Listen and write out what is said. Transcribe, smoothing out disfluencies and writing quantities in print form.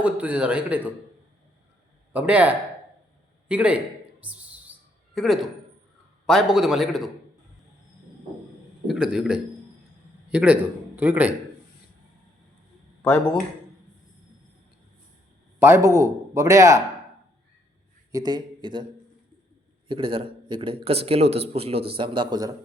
बघू तुझे जरा. इकडे तू बाबड्या, इकडे इकडे तू. पाय बघू दे मला. इकडे तू, इकडे तू, इकडे इकडे तू, तू इकडे. पाय बघू, पाय बघू बबड्या. इथे, इथं, इकडे जरा, इकडे. कसं केलं होतंस, पुसलं होतंस, सांग, दाखव जरा.